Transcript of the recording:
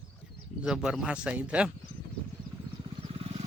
जबर मासा इथं.